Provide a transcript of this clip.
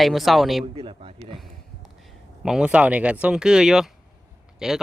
มื้อเช้านี่ ที่ละปลาที่ได้ หมองมื้อเช้านี่ก็ส่งคืออยู่ เจอ